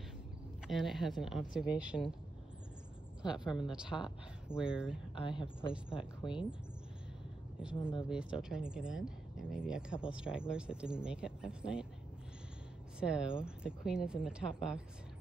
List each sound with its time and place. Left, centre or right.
0.7 s speech: centre
3.2 s a woman's voice: centre
5.1 s a woman's voice: left
8.1 s speech: centre
13.0 s speech: centre